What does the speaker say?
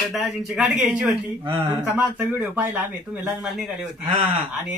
दाजींची गाठ घ्यायची होती. तुमचा मागचा व्हिडिओ पाहिला आम्ही, तुम्ही लग्नाला निघाले होते. आणि.